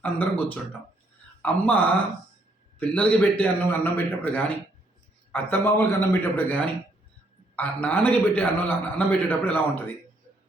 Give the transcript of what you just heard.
అందరం కూర్చుంటాం. అమ్మ పిల్లలకి పెట్టే అన్నం పెట్టేటప్పుడు కానీ, అత్తమామలకి అన్నం పెట్టేటప్పుడు కానీ, నాన్నకి పెట్టే అన్నం పెట్టేటప్పుడు ఎలా ఉంటుంది?